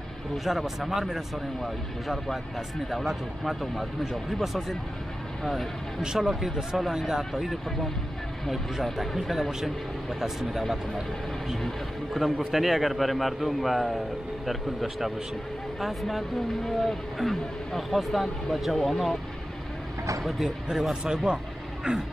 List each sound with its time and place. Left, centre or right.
0.5 s speech: centre
20.2 s speech: centre
20.9 s a man's voice: centre